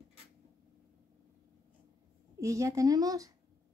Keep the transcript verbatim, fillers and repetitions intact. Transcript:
Y ya tenemos.